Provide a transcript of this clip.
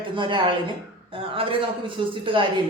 പറ്റുന്ന ഒരാളിന് അവരെ നമുക്ക് വിശ്വസിച്ചിട്ട് കാര്യമില്ല.